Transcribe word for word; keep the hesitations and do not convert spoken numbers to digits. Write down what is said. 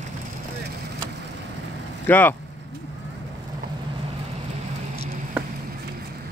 Go.